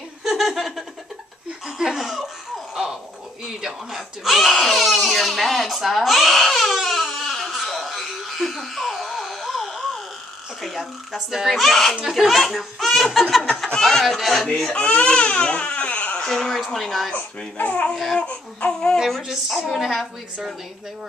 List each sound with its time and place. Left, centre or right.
0.2 s laughter: centre
2.7 s a sound: centre
3.4 s baby cry: centre
10.6 s speech: centre
14.5 s speech: centre
16.3 s baby cry: centre
16.6 s speech: centre
17.1 s speech: left
18.1 s baby cry: left
19.2 s speech: centre